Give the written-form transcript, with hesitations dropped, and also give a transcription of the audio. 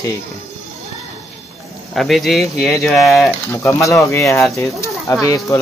ठीक है। अभी जी ये जो है मुकम्मल हो गई है हर चीज़। अभी इसको।